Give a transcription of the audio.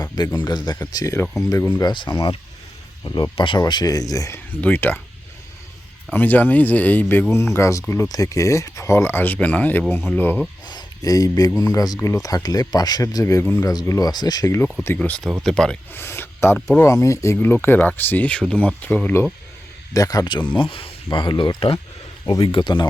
বেগুন গাছ দেখাচ্ছি। এরকম বেগুন গাছ আমার হলো পাশাপাশি এই যে দুইটা। আমি জানি যে এই বেগুন গাছগুলো থেকে ফল আসবে না এবং হলো এই বেগুন গাছগুলো থাকলে পাশের যে বেগুন গাছগুলো আছে সেগুলো ক্ষতিগ্রস্ত হতে পারে। তারপরও আমি এগুলোকে রাখছি শুধুমাত্র হলো দেখার জন্য বা হলো ওটা অভিজ্ঞতা নেওয়ার।